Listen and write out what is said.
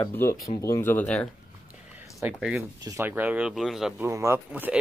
I blew up some balloons over there. Like regular, just like regular balloons, I blew them up with